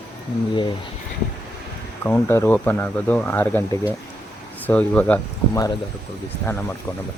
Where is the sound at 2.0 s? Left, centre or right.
Centre.